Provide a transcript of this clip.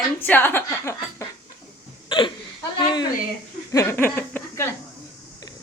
ಅಂಚ.